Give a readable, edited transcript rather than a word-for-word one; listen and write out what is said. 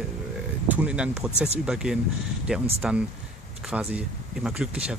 tun in einen Prozess übergehen, der uns dann quasi immer glücklicher